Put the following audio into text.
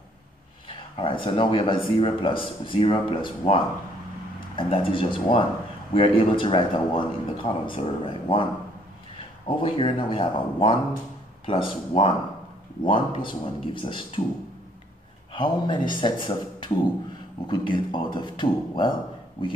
Alright, so now we have a 0 plus 0 plus 1, and that is just 1. We are able to write a 1 in the column, so we write 1. Over here now we have a 1 plus 1. 1 plus 1 gives us 2. How many sets of 2 we could get out of 2? Well, we